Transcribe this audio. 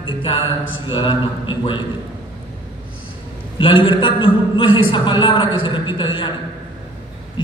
De cada ciudadano en Guayaquil. La libertad no es esa palabra que se repite a diario.